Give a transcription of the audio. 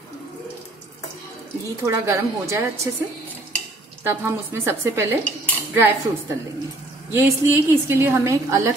घी थोड़ा गर्म हो जाए अच्छे से, तब हम उसमें सबसे पहले ड्राई फ्रूट्स डाल देंगे। ये इसलिए कि इसके लिए हमें एक अलग